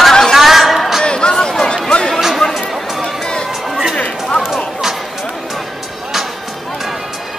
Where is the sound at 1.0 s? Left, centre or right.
Left.